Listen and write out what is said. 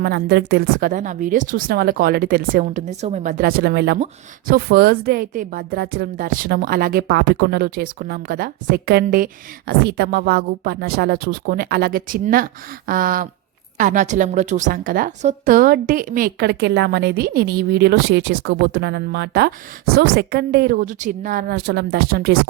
మన అందరికీ తెలుసు కదా, నా వీడియోస్ చూసిన వాళ్ళకి ఆల్రెడీ తెలిసే ఉంటుంది. సో మేము భద్రాచలం వెళ్ళాము. So first day అయితే భద్రాచలం దర్శనము, అలాగే పాపికొండలు చేసుకున్నాం కదా. సెకండ్ డే సీతమ్మ వాగు పర్ణశాల చూసుకొని, అలాగే చిన్న అరుణాచలం కూడా చూసాం కదా. So third day మేము ఎక్కడికి వెళ్ళామనేది నేను ఈ వీడియోలో షేర్ చేసుకోబోతున్నాను అనమాట. So second day రోజు చిన్న అరుణాచలం దర్శనం చేసుకున్నాం.